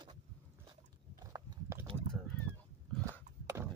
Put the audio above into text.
Вот так.